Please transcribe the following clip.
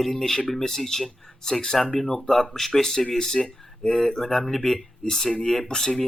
Derinleşebilmesi için 81.65 seviyesi önemli bir seviye. Bu seviye.